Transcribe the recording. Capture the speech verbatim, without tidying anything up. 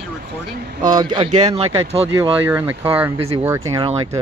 You recording? Uh, again, like I told you while you're in the car, I'm busy working. I don't like to.